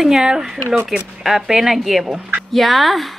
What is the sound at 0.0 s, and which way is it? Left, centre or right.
Speech, centre.